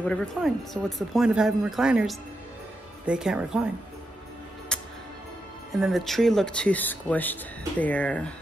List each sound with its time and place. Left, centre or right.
0.0 s speech: centre
4.7 s music: centre
5.7 s speech: centre